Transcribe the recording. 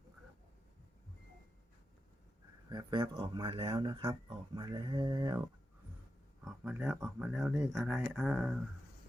แวบๆออกมาแล้วนะครับ ออกมาแล้ว ออกมาแล้วออกมาแล้วเลขอะไร